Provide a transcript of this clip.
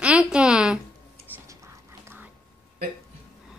Such an icon.